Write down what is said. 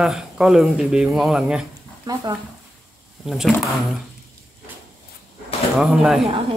Có lương đều đều ngon lành nha. Mấy con? 5-6 con rồi. Đó, hôm nay.